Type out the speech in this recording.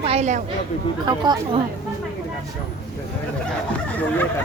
ไปแล้ว เขาก็